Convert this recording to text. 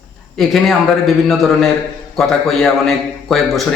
এখানে আমরা বিভিন্ন ধরনের কথা কইয়া অনেক কয়েক বছর।